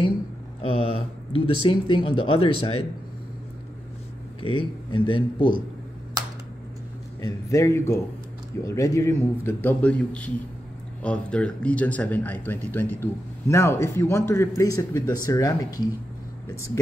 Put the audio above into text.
Do the same thing on the other side. Okay, and then pull. And there you go. You already removed the W key of the Legion 7i 2022. Now, if you want to replace it with the ceramic key, let's get